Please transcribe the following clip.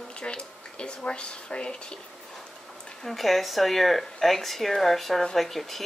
Drink is worse for your teeth. Okay, so your eggs here are sort of like your teeth.